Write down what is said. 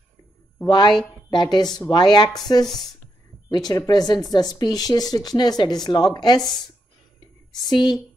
Y, that is y-axis, which represents the species richness, that is log S. C.